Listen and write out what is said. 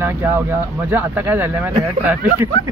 क्या हो गया? म्हणजे आता काय झालं माहिती आहे, ट्रॅफिक.